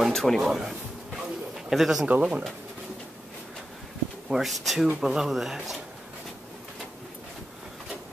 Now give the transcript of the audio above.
121. And it doesn't go low enough. Where's two below that?